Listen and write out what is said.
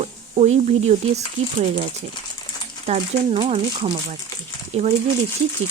ওই ভিডিওটি স্কিপ হয়ে গেছে, তার জন্য আমি ক্ষমা প্রার্থী। এবারে দিয়ে দিচ্ছি।